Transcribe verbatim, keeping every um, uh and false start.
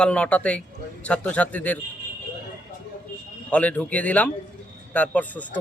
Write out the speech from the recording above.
সকাল নটাতেই ছাত্রছাত্রীদের হলে ঢুকিয়ে দিলাম। তারপর সুষ্ঠু।